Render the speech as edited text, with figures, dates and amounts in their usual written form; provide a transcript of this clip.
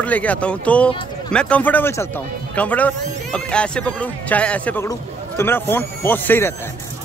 लेके आता हूँ तो मैं कंफर्टेबल चलता हूँ, कंफर्टेबल। अब ऐसे पकड़ूँ चाहे ऐसे पकड़ूँ तो मेरा फ़ोन बहुत सही रहता है।